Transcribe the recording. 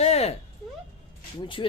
তুমি ছুঁয়ে।